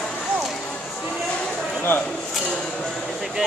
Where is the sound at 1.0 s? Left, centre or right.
Centre.